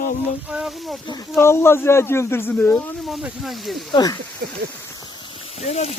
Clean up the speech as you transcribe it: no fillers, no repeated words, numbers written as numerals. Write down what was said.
Allah. Ayağının altına Allah seni güldürsün. Ani Mehmet'le gelir. Elə bir.